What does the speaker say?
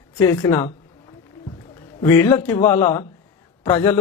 చేసిన వీళ్ళకి ఇవాళ ప్రజలు.